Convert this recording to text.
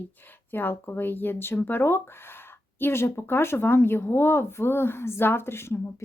Фіалковий джемперок. І вже покажу вам його в завтрашньому.